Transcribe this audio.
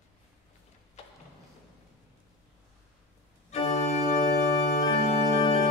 (no speech)